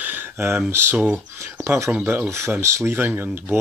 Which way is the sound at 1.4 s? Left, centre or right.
Right.